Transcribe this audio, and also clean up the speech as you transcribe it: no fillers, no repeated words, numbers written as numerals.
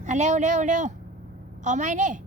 อ่ะเร็วเร็วเร็ว ออกมานี่